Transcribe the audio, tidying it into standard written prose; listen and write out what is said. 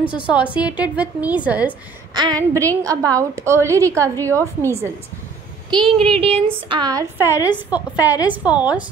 Associated with measles and bring about early recovery of measles. Key ingredients are ferrous phos.